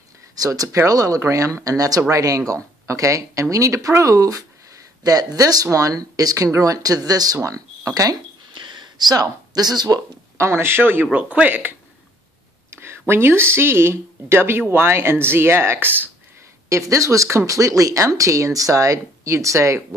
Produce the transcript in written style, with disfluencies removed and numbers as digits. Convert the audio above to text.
So it's a parallelogram, and that's a right angle, okay? And we need to prove that this one is congruent to this one, okay? So this is what I want to show you real quick. When you see WY and ZX, if this was completely empty inside, you'd say,